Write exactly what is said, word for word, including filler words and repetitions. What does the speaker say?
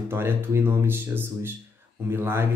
Vitória é tua em nome de Jesus. O milagre.